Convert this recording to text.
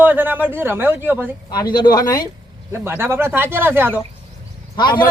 છે ને અમારે બીજું રમાયું ચિયો પછી. આ બીજા ડોહા નહીં. એટલે બધા બાપડા થાચેલા છે આ તો. હા.